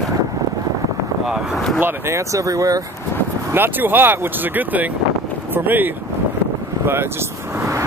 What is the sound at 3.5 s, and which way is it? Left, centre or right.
Speech, right.